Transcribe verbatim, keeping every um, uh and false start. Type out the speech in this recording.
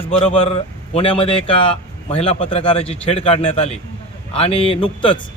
त्याचबरोबर पुण्यामध्ये एका महिला पत्रकाराची छेड काढण्यात आली आणि नुकतंच.